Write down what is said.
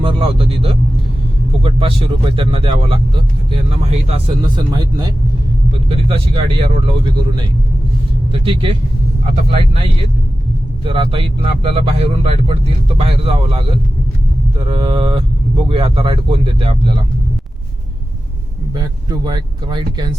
लावतात तिथं. फुकट 500 रुपये त्यांना द्यावं लागतं. त्यांना माहीत असेल नसेल माहीत नाही, पण कधीच अशी गाडी या रोडला उभी करू नये. तर ठीक आहे, आता फ्लाईट नाही येत, तर आता इथनं आपल्याला बाहेरून राईड पडतील, तर बाहेर जावं लागेल. तर बघूया आता राईड कोण देते आपल्याला. Back to back ride cancel.